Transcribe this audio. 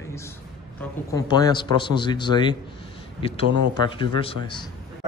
É isso. Então acompanha os próximos vídeos aí e tô no parque de diversões.